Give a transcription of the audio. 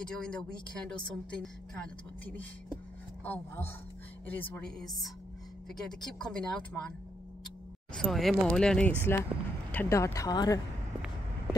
During the weekend or something. کیا حالت بنتی نہیں۔ Oh well, it is what it is. Forget, they keep coming out, man. سو اے ماحول ہے نا اس لے ٹھڈا ٹھار۔